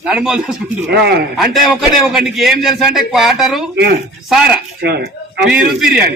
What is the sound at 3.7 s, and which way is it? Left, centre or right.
Speech, right.